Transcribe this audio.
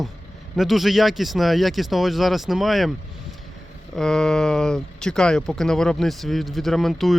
Не дуже якісна, якісного зараз немає. Чекаю, поки на виробництві відремонтують.